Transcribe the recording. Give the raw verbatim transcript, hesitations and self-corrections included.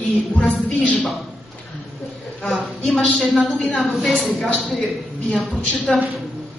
И го раздвижва. А, имаше една новина във вестника, аз ще ви я прочета.